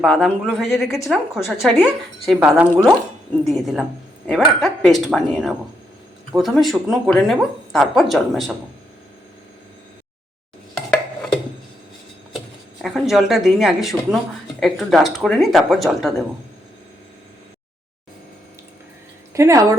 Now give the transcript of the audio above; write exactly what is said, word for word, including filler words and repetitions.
বাদামগুলো ভেজে রেখেছিলাম খোসা ছাড়িয়ে, সেই বাদামগুলো দিয়ে দিলাম। এবার একটা পেস্ট বানিয়ে নেব। প্রথমে শুকনো করে নেব, তারপর জল মেশাবো। এখন জলটা দিইনি, আগে শুকনো একটু ডাস্ট করে নিই, তারপর জলটা দেবো। এখানে আবার।